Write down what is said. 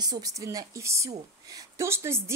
Собственно, и все. То, что